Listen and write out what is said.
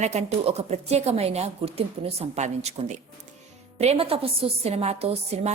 తనకంటూ ఒక ప్రత్యేకమైన గుర్తింపును సంపాదించుకుంది. ప్రేమ తపస్సు సినిమాతో సినిమా